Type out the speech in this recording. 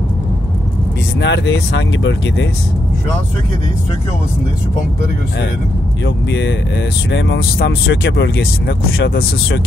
Biz neredeyiz? Hangi bölgedeyiz? Şu an Söke'deyiz. Söke Ovası'ndayız. Şu pamukları gösterelim. Evet. Yok, bir Süleyman Ustam Söke bölgesinde. Kuşadası Söke.